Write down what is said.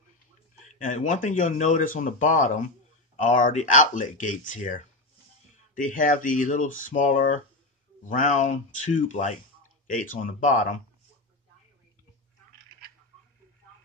And one thing you'll notice on the bottom are the outlet gates here. They have the little smaller round tube-like gates on the bottom.